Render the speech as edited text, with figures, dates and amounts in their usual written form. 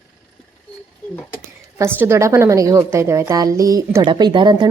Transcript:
First ದೊಡ್ಡಪ್ಪನ ಮನೆಗೆ ಹೋಗ್ತಾ ಇದ್ದೇವೆ ಆಯಿತಾ. ಅಲ್ಲಿ ದೊಡ್ಡಪ್ಪ ಇದ್ದಾರಂತ.